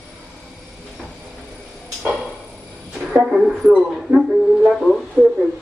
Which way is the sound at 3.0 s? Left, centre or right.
Centre.